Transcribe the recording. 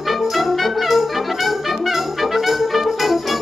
(no speech)